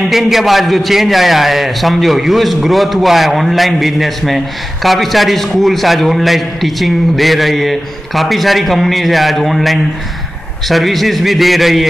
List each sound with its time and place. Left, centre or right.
0.1 s a man's voice: centre